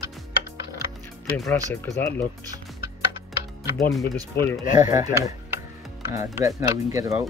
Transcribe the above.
Pretty impressive, because that looked one with the spoiler at that point, didn't it? It's better now we can get about.